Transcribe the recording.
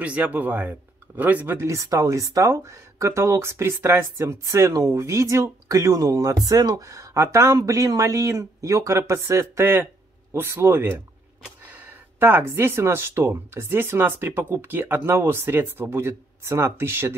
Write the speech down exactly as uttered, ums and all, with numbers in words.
Друзья, бывает. Вроде бы листал-листал каталог с пристрастием, цену увидел, клюнул на цену, а там, блин, малин, ёкарпст, условия. Так, здесь у нас что? Здесь у нас при покупке одного средства будет цена тысяча.